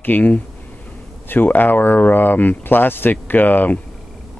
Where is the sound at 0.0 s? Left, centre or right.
Left.